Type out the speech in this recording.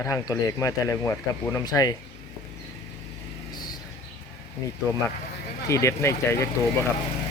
ทางตัวเลขมาแต่ละงวดกับปูน้ำชัย มีตัวมักที่เด็ดในใจยักตัวบ่ครับ?